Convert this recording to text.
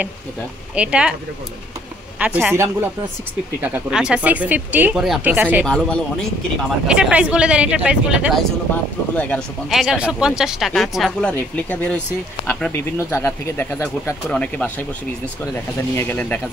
এটা এটা আচ্ছা, সিরামগুলো আপনারা 650 টাকা করে নিতে পারবেন। এরপরে আপনারা 650, ঠিক আছে। চাইলে ভালো ভালো অনেক ক্রিম আমার কাছে। এটার প্রাইস বলে দেন, এটার প্রাইস বলে দেন। প্রাইস হলো মাত্র হলো 1150 টাকা। 1150 টাকা। এই প্রোডাক্টগুলো রেপ্লিকা বের হইছে, আপনারা বিভিন্ন জায়গা থেকে দেখা যায় হুটহাট করে অনেকে বাসায় বসে বিজনেস করে, দেখা যায় নিয়ে গেলেন, দেখা।